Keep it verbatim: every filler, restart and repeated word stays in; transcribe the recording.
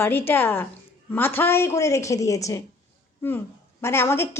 বাড়িটা মাথায় করে রেখে দিয়েছে। হুম, মানে আমাকে।